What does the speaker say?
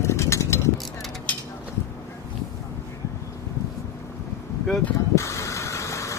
Good.